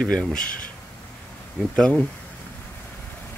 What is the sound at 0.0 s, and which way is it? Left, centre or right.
Speech, centre.